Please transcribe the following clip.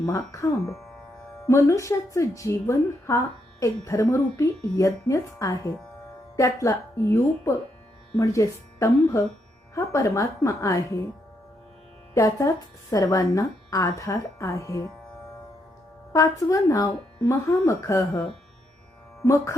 खांब. मनुष्याचं जीवन हा एक धर्मरूपी यज्ञच आहे. त्यातला यूप म्हणजे स्तंभ हा परमात्मा आहे. त्याचाच सर्वांना आधार आहे. पाचवं नाव महामखः. मख.